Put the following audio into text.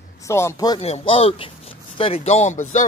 So I'm putting in work, steady going berserk.